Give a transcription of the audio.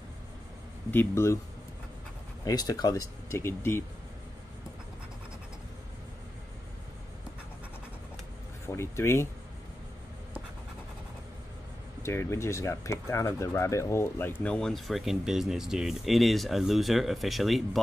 Deep blue. I used to call this ticket deep. 43. Dude, we just got picked out of the rabbit hole like no one's freaking business, dude. It is a loser officially, but.